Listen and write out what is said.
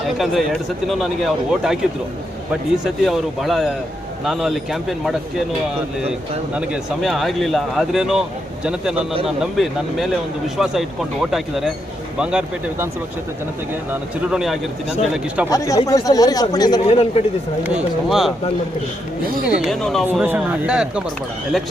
ಯಾಕಂದರೆ ಎರಡು ಸತಿನೂ ನನಗೆ ಅವರು ಓಟ್ ಹಾಕಿದ್ರು. ಬಟ್ ಈ ಸತಿ ಅವರು ಬಹಳ, ನಾನು ಅಲ್ಲಿ ಕ್ಯಾಂಪೇನ್ ಮಾಡೋಕ್ಕೇನು ಅಲ್ಲಿ ನನಗೆ ಸಮಯ ಆಗಲಿಲ್ಲ. ಆದ್ರೇನು ಜನತೆ ನನ್ನನ್ನು ನಂಬಿ ನನ್ನ ಮೇಲೆ ಒಂದು ವಿಶ್ವಾಸ ಇಟ್ಕೊಂಡು ಓಟ್ ಹಾಕಿದ್ದಾರೆ. ಬಂಗಾರಪೇಟೆ ವಿಧಾನಸಭಾ ಕ್ಷೇತ್ರ ಜನತೆಗೆ ನಾನು ಚಿರಋಣಿ ಆಗಿರ್ತೀನಿ ಅಂತ ಹೇಳಕ್ಕೆ ಇಷ್ಟಪಡ್ತೀನಿ. ಏನು ಅನ್ಕೊಂಡಿದ್ದೀವಿ ಸರ್, 5 ವರ್ಷದಲ್ಲಿ ಪ್ಲಾನ್ ಮಾಡ್ಕೊಂಡಿದ್ದೀವಿ? ಏನು ನಾವು ಎಲೆಕ್ಷನ್.